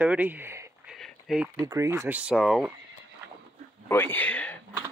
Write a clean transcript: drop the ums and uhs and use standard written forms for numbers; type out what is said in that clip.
38 degrees or so. Oy.